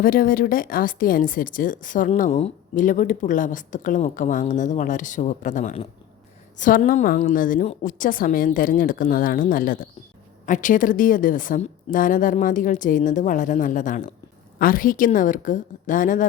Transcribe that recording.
അവരവരുടെ ആസ്തി അനുസരിച്ച് സ്വർണവും വിലപിടിപ്പുള്ള വസ്തുക്കളുമൊക്കെ വാങ്ങുന്നത് വളരെ ശുഭപ്രദമാണ്. സ്വർണം വാങ്ങുന്നതിന് ഉച്ച സമയം തിരഞ്ഞെടുക്കുന്നതാണ് നല്ലത്. അക്ഷയതൃതീയ ദിവസം ദാനധർമാദികൾ ചെയ്യുന്നത് വളരെ നല്ലതാണ്. അർഹിക്കുന്നവർക്ക്.